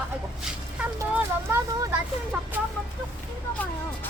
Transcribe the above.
한번 엄마도 나처럼 잡고 한번 쭉 찍어봐요.